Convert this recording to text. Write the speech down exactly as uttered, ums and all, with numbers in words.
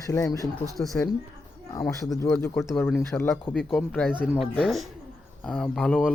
সেলাই মেশিন খুঁজতেছেন, আমার সাথে যোগাযোগ করতে পারবেন ইনশাল্লাহ। খুবই কম প্রাইসের মধ্যে ভালো ভালো।